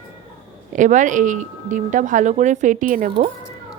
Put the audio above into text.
এবার এই ডিমটা ভালো করে ফেটিয়ে নেব।